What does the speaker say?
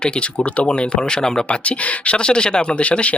কিছু গুরুত্বপূর্ণ ইনফরমেশন আমরা পাচ্ছি, সাথে সাথে সেটা আপনাদের সাথে শেয়ার।